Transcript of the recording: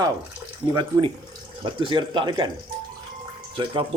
Ni batu ni. Batu saya letak ni kan. Saya kapur.